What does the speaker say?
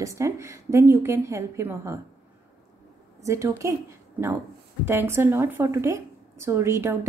Understand, then you can help him or her. Is it okay? Now, thanks a lot for today. So read out.